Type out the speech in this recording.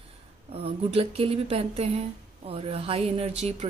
Good luck के लिए भी पहनते हैं और हाई एनर्जी।